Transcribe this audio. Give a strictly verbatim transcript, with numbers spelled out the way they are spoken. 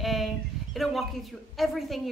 A. It'll walk you through everything you